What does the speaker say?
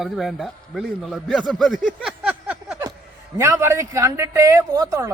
പറഞ്ഞു വേണ്ട, വെളിയിൽ നിന്നുള്ള അഭ്യാസം മതി. ഞാൻ പറഞ്ഞ് കണ്ടിട്ടേ പോത്തുള്ളൂ.